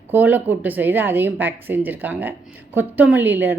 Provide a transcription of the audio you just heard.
கோலக்கூட்டு செய்து அதையும் பேக் செஞ்சுருக்காங்க. கொத்தமல்லியிலேருந்து.